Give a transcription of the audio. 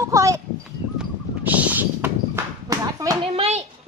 ข่อย รักไม่ไม่